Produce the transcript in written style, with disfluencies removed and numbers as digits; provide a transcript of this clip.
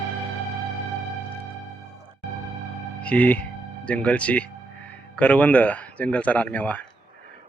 ही जंगलची करवंद, जंगलचा रानमेवा.